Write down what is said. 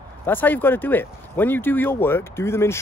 That's how you've got to do it. When you do your work, do them in